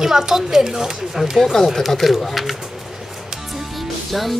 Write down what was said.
今撮ってんの？俺ポーカーだったら勝てるわ。ジャン。